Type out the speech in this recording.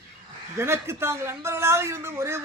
எனக்கு தாங்கள் நண்பர்களாக இருந்த ஒரே.